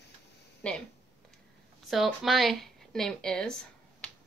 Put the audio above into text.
Name. So my name is.